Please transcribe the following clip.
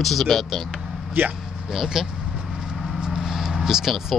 Which is a bad thing. Yeah. Yeah, okay. Just kind of fold.